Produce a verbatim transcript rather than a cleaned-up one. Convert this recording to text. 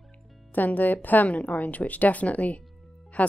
than the permanent orange, which definitely has